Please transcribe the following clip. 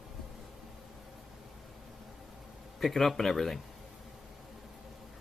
Pick it up and everything.